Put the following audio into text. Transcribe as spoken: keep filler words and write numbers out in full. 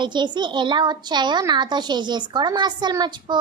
చేసి ఎలా వచ్చాయో నాతో షేర్ చేసుకోవడం అస్సలు మర్చిపో.